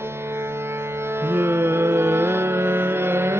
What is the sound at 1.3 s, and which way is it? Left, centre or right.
Music, right.